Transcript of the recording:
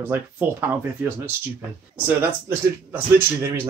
It was like £4.50 or something stupid. So that's literally the reason.